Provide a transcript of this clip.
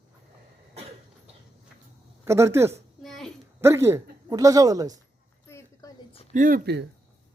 का धरतेस? नाही. धर की. कुठल्या शाळेला आहेस? PAP college. PAP.